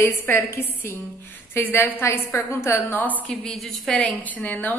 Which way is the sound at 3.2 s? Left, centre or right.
Centre.